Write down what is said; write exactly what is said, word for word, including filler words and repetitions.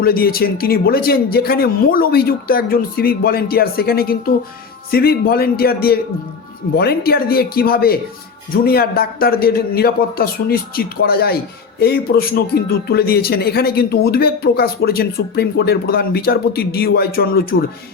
তুলে দিয়েছেন। তিনি বলেছেন, যেখানে মূল অভিযুক্ত একজন সিভিক ভলেন্টিয়ার, সেখানে কিন্তু সিভিক ভলেন্টিয়ার দিয়ে ভলেন্টিয়ার দিয়ে কিভাবে জুনিয়র ডাক্তারদের নিরাপত্তা সুনিশ্চিত করা যায়, এই প্রশ্ন কিন্তু তুলে দিয়েছেন। এখানে কিন্তু উদ্বেগ প্রকাশ করেছেন সুপ্রিম কোর্টের প্রধান বিচারপতি ডি ওয়াই চন্দ্রচূড়।